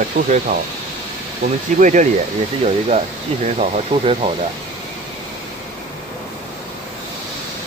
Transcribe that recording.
出水口。我们机柜这里也是有一个进水口和出水口的。